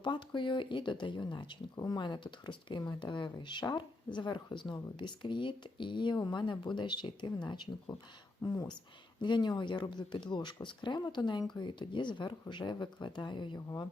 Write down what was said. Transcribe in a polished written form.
Лопаткою і додаю начинку. У мене тут хрусткий мигдалевий шар, зверху знову бісквіт, і у мене буде ще йти в начинку мус. Для нього я роблю підложку з крему тоненькою, і тоді зверху вже викладаю його.